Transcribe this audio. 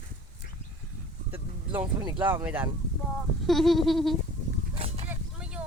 จะลงทุนอีกรอบไหมดัน บอ ไม่โย